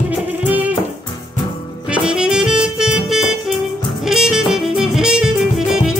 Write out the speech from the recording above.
(no speech)